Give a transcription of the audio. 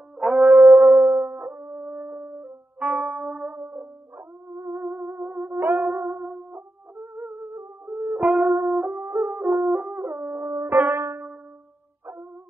(no speech)